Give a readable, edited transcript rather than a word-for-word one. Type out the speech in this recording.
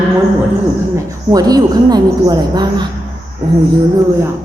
ม้วนหัวที่อยู่ข้างใน หัวที่อยู่ข้างในมีตัวอะไรบ้างอะโอ้โหเยอะเลยอะ